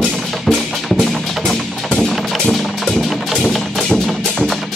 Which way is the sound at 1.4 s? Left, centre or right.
Centre.